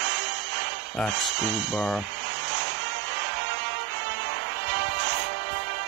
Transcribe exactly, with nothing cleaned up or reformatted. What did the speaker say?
X Cooper.